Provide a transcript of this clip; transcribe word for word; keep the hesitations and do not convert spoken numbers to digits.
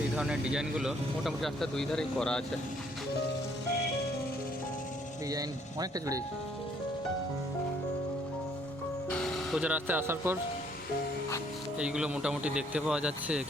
এই ধরনের ডিজাইনগুলো মোটামুটি রাস্তার দুই ধারেই করা আছে। ডিজাইন অনেকটা জুড়েই। সোজা রাস্তায় আসার পর এইগুলো মোটামুটি দেখতে পাওয়া যাচ্ছে।